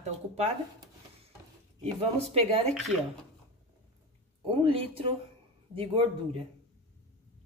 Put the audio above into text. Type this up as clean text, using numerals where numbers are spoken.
Tá ocupada. E vamos pegar aqui, ó, 1 litro de gordura.